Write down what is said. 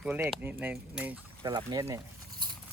ตัวเลขนี้ในตลับเมตรเนี่ย